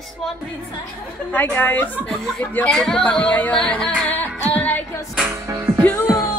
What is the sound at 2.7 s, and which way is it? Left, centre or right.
Speech, centre.